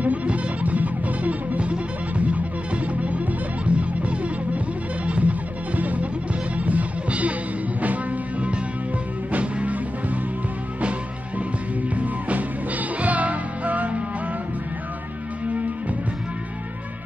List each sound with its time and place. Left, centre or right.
0.0 s music: right